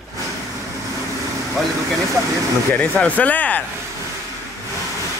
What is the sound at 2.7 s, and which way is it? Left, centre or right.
Speech, centre.